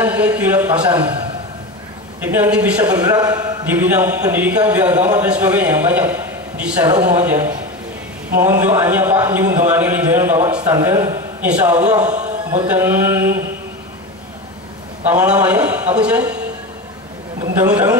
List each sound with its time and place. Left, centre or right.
0.0 s a man's voice: centre
2.2 s a man's voice: centre
3.1 s a man's voice: centre
12.1 s a sound: right
12.4 s a man's voice: centre
15.0 s a man's voice: centre
17.6 s a man's voice: centre